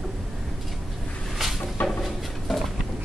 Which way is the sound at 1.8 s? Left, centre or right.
Left.